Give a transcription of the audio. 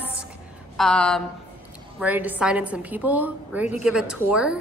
Ready to sign in some people, ready to give a tour.